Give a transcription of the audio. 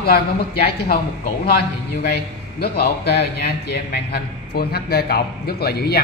Lên với mức giá chỉ hơn một củ thôi thì nhiêu đây rất là ok rồi nha anh chị em. Màn hình Full HD cộng rất là dữ dằn.